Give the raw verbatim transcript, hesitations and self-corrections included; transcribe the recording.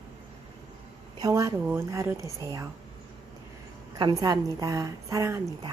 평화로운 하루 되세요. 감사합니다. 사랑합니다.